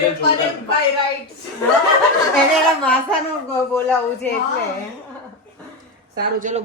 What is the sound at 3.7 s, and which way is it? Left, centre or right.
Speech, centre.